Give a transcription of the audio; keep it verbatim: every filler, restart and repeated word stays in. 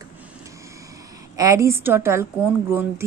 Aristotle কোন গ্রন্থে?